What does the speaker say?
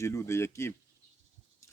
Люди, які.